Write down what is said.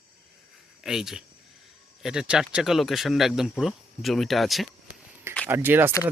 এই যে এটা চার চাকা লোকেশনটা একদম পুরো জমিটা আছে। আর যে রাস্তাটা